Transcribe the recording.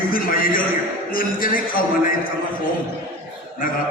ขึ้นมาเยอะๆเนี่ยเงินจะได้เข้ามาในสมาคม นะครับ